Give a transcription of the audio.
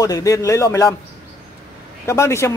Để nên lấy loa 15. Các bác đi xe.